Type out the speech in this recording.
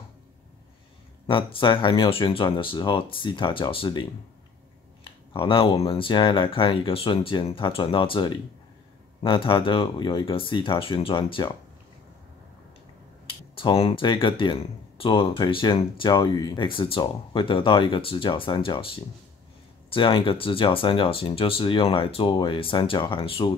那在还没有旋转的时候，西塔角是0。好，那我们现在来看一个瞬间，它转到这里，那它都有一个西塔旋转角。从这个点做垂线交于 x 轴，会得到一个直角三角形。这样一个直角三角形就是用来作为三角函数。